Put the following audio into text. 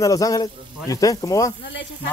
De Los Ángeles. ¿Y usted cómo va?